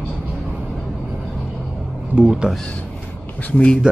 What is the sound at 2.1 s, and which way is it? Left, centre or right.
Speech, centre.